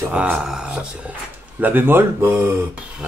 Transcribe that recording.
Ah, ça c'est rock. La bémol?